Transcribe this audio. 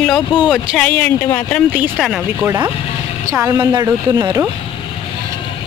లోపు వచ్చాయి అంటే మాత్రం తీస్తాను అవి కూడా, చాలామంది అడుగుతున్నారు.